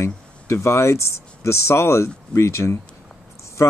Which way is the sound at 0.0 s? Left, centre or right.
Left.